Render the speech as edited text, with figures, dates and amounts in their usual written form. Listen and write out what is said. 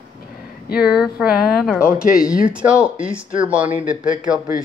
Your friend or... Okay, you tell Easter Bunny to pick up his